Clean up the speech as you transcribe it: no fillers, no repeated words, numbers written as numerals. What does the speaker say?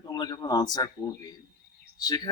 তোমরা যখন আনসার করবে, সেখানে।